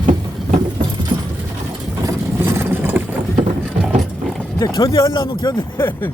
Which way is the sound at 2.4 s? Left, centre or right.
Right.